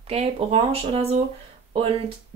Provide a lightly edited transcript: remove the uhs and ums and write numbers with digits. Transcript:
Gelb, Orange oder so. Und